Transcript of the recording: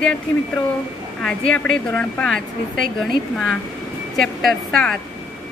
વિદ્યાર્થી મિત્રો, આજે આપણે ધોરણ 5 વિષય ગણિતમાં ચેપ્ટર 7.